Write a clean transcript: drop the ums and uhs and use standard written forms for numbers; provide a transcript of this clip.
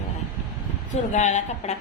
चुरगाळला कपडा.